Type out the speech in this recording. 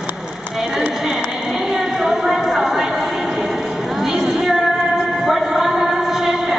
Aiden Chen, 18 years old from Salt Lake City. This year, World Finals champion.